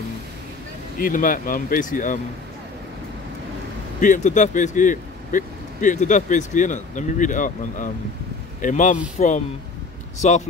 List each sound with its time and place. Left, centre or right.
0.9 s speech: left
4.0 s speech: left